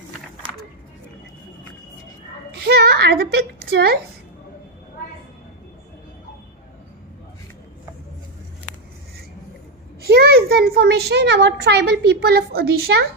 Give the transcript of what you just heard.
Here are the pictures. Here is the information about tribal people of Odisha.